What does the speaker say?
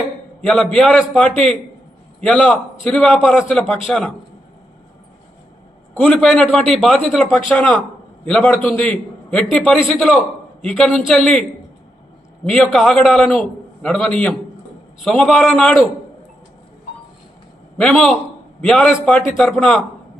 ఇలా BRS party ఇలా చిరు వ్యాపారస్తుల పక్షాన, కూలిపోయినటువంటి బాధితుల పక్షాన నిలబడుతుంది. ఎట్టి పరిస్థితిలో ఇక నుంచెల్లి మీ యొక్క ఆగడాలను నడవనీయం. సోమవారం నాడు మేము బీఆర్ఎస్ పార్టీ తరఫున.